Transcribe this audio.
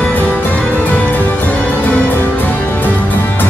(no speech)